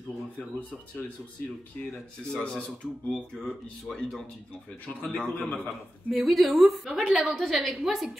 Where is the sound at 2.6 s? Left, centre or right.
Left.